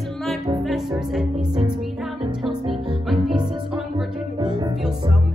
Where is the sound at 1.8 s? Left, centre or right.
Centre.